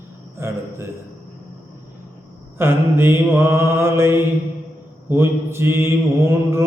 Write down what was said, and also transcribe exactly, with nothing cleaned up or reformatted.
அடுத்து அந்தி மாலை உச்சி மூன்றும்.